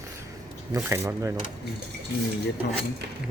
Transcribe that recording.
ต้องไขน็อตด้วยเนาะ นี่ยึดน็อต